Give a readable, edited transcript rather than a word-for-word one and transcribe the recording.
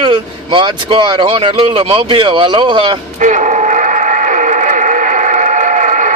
Mod Squad, Honolulu, Mobile, aloha.